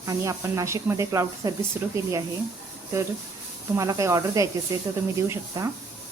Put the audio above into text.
आणि आपण नाशिकमध्ये क्लाउड सर्व्हिस सुरू केली आहे, तर तुम्हाला काही ऑर्डर द्यायची असेल तर तुम्ही देऊ शकता.